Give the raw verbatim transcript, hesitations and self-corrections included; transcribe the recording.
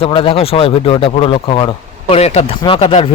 তোমরা দেখো সবাই ভিডিওটা পুরো লক্ষ্য করো। পরে একটা ধামাকাদার।